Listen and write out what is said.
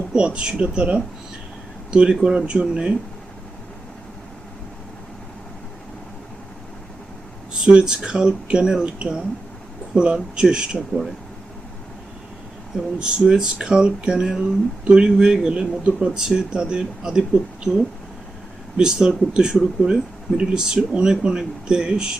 পথ সেটা তারা তৈরি করার জন্যে সুয়েজ খাল ক্যানেলটা খোলার চেষ্টা করে এবং সুয়েজ খাল ক্যানেল তৈরি হয়ে গেলে মধ্যপ্রাচ্যে তাদের আধিপত্য বিস্তার করতে শুরু করে। মিডল ইস্টের অনেক অনেক দেশ।